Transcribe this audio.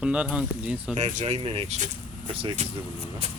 Bunlar hangi cins oluyor? Hercai menekşe. 48'li bunlar da.